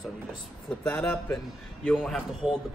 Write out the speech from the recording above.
So you just flip that up and you won't have to hold the